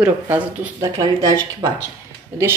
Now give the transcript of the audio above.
Por causa da claridade que bate. Eu deixo